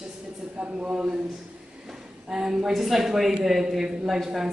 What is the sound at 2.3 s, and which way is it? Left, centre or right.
A woman's voice, centre.